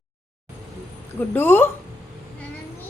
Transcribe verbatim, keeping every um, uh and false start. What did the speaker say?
Guddu.